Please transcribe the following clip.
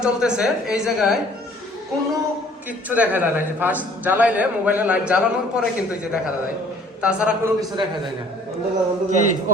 চলতেছে এই জায়গায় কোনো কিচ্ছু দেখা যায় না, যে ফার্স্ট জ্বালাইলে মোবাইলে লাইট জ্বালানোর পরে কিন্তু এই যে দেখা যায়, তাছাড়া কোনো কিছু দেখা যায় না। কি?